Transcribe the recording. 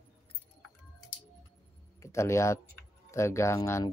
Kita lihat tegangan.